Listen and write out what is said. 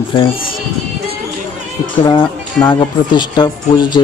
Friends. ఇక్కడ నాగప్రతిష్ఠ పూజ.